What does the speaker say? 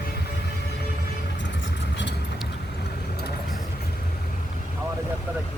আমার এই যাত্রাটা।